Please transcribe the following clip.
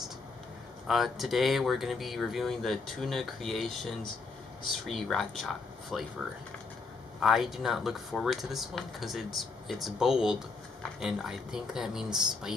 Today we're going to be reviewing the Tuna Creations Sriracha flavor. I do not look forward to this one because it's bold, and I think that means spicy.